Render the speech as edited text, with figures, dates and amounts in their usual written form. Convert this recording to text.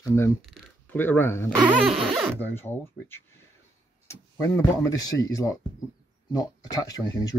And then pull it around and line it up with those holes, which when the bottom of this seat is like not attached to anything, is